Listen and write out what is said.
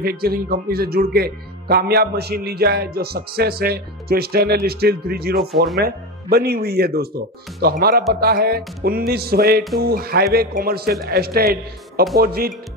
Manufacturing company से जुड़ के कामयाब मशीन ली जाए जो सक्सेस है, जो स्टेनलेस स्टील 304 में बनी हुई है दोस्तों। तो हमारा पता है 19 2 highway commercial estate, opposite.